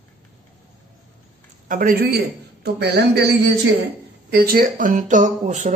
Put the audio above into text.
આપણે જોઈએ તો પહેલાં પહેલી જે છે એ છે અંતઃકોષરસ.